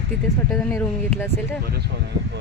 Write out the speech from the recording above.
तिथेच वाटतं त्यांनी रूम घेतला असेल तर. बरेच.